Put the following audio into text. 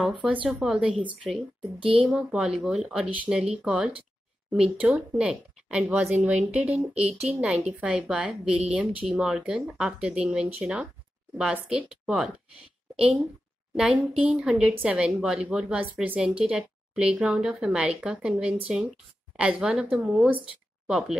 Now, first of all, the history. The game of volleyball, originally called Mintonette, and was invented in 1895 by William G. Morgan after the invention of basketball. In 1907, volleyball was presented at Playground of America Convention as one of the most popular.